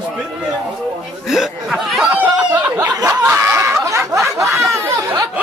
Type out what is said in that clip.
Mitnehmen.